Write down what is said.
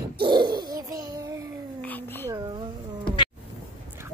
Evil.